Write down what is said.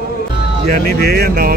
ఇవన్నీ దే.